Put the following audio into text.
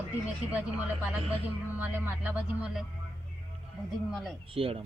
બધી મેથી ભાજી મળે, પાલક ભાજી મળે, માટલા ભાજી મળે, બધું જ મળે. શિયાળામાં.